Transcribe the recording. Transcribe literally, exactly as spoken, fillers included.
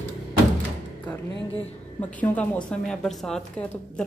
कर लेंगे। मक्खियों का मौसम है, अब बरसात का है तो।